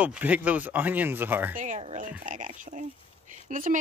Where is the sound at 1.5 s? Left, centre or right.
Right.